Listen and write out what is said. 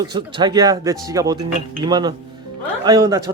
자기야, 내 지갑 어딨냐? 2만 원. 아유, 나 저.